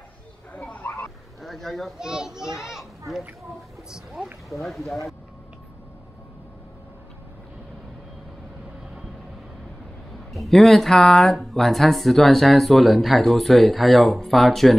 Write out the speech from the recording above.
因为他晚餐时段现在说人太多，所以他要发券。